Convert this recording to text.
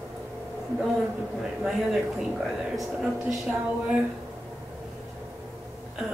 I don't want to put my hands are clean, guys. I just got off the shower.